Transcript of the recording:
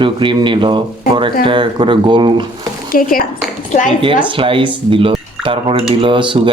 Cream নিল, পর একটা করে গোল কেকের স্লাইস দিল, তারপরে দিল সুগার।